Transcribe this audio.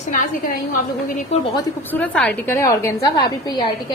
आज लेकर आई हूँ आप लोगों के लिए एक और बहुत ही खूबसूरत सा आर्टिकल है, ऑर्गेन्जा फैब्रिक पे ये आर्टिकल।